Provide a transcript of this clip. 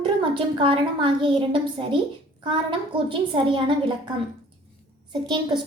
மற்றும் காரணம் ஆகிய இரண்டும் சரி. காரணம் கூற்றின் சரியான விளக்கம். Second question.